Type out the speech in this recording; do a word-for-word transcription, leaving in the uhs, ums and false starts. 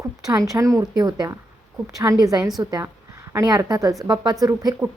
खूप छान छान मूर्ती होत्या, खूप छान डिझाईन्स होत्या आणि अर्थातच बाप्पाचं रूप हे कुठ.